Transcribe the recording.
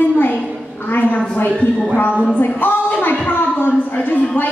Like, I have white people problems. Like, all of my problems are just white.